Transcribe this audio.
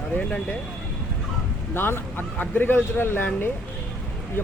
అదేంటంటే non agricultural ల్యాండ్ని. ఈ